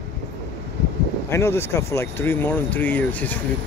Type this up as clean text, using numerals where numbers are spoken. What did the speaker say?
I know this guy for like more than 3 years. He's really